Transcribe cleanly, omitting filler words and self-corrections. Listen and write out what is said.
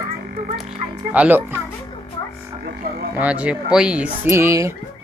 आलो. माझे पैसे.